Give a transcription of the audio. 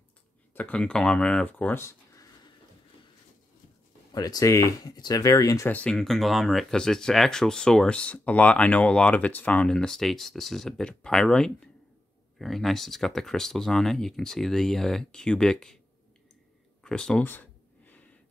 It's a conglomerate, of course. But it's a very interesting conglomerate because its actual source, I know a lot of it's found in the States. This is a bit of pyrite. Very nice. It's got the crystals on it. You can see the cubic crystals.